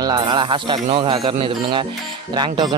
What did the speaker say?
அதனால் #நோ ஹேக்கர்னு இது பண்ணுங்கள். Rank token.